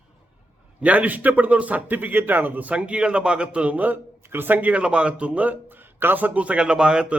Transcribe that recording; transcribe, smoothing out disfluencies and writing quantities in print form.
ഞാൻ ഇഷ്ടപ്പെടുന്ന ഒരു സർട്ടിഫിക്കറ്റ് ആണത്. സംഘികളുടെ ഭാഗത്ത് നിന്ന്, ക്രിസംഖികളുടെ ഭാഗത്തു നിന്ന്, കാസക്കൂസകളുടെ ഭാഗത്ത്.